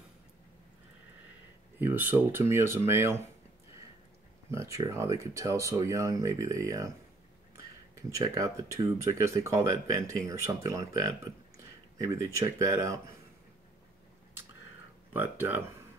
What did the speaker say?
He was sold to me as a male. Not sure how they could tell so young. Maybe they can check out the tubes. I guess they call that venting or something like that, but maybe they check that out. But